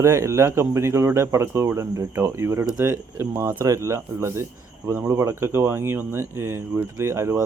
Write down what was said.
എല്ലാ കമ്പനികളുടെ പടക്കവും ഇവിടെ ഉണ്ട് കേട്ടോ. ഇവരുടെ മാത്രമല്ല ഉള്ളത്. അപ്പോൾ നമ്മൾ പടക്കമൊക്കെ വാങ്ങി വന്ന് വീട്ടിൽ.